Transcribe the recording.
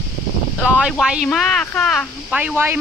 ลอยไวมากค่ะ ไปไว